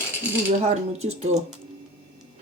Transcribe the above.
Дуже гарно тісто.